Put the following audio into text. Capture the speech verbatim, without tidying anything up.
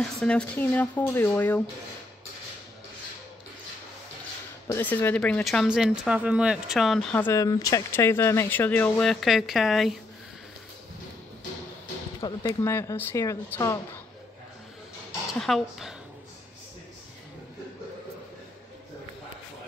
And they was cleaning off all the oil. But this is where they bring the trams in to have them worked on, have them checked over, make sure they all work okay. Got the big motors here at the top to help.